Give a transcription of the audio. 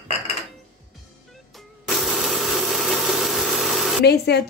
हमने इसे।